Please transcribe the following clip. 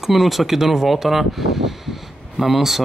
Minutos aqui dando volta na mansão.